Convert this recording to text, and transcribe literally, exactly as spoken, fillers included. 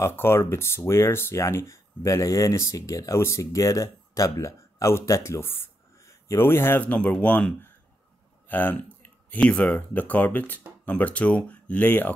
A carpet wears يعني بليان السجاد أو السجادة تبلى أو تتلف. يبقى we have number one um, hover the carpet. Number two lay a.